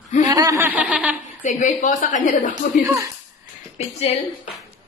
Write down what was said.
Segue po sa kanya na daw po yung pitchel.